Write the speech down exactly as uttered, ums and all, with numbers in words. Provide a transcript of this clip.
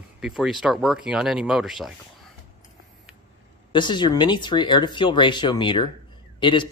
Before you start working on any motorcycle. This is your Mini three air to fuel ratio meter. It is